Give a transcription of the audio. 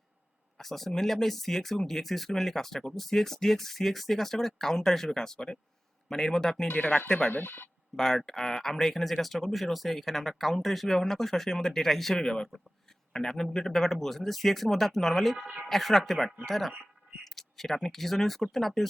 আস্তে আস্তে মেনলি আপনি সিএক্স এবং ডিএক্স ইউজ করে মেনলি কাজটা করবো। CX dx, CX দিয়ে কাজটা করে কাউন্টার হিসেবে কাজ করে, মানে এর মধ্যে আপনি ডেটা রাখতে পারবেন। বাট আমরা এখানে যে কাজটা করবো সেটা হচ্ছে এখানে আমরা কাউন্টার হিসেবে ব্যবহার না করে সরাসরি এর মধ্যে ডেটা হিসেবে ব্যবহার করবো। মানে আপনি ব্যাপারটা বুঝছেন যে সিএক্স এর মধ্যে আপনি নর্মালি 100 রাখতে পারতেন, তাই না? সেটা আপনি কিসের জন্য ইউজ করতেন? আপনি ইউজ